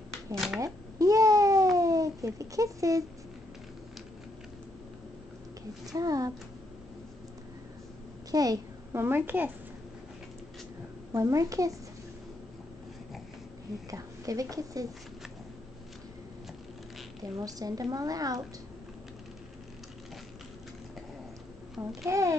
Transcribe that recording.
Yeah. Yay! Give it kisses. Good job. Okay, one more kiss. One more kiss. There you go. Give it kisses. Then we'll send them all out. Okay.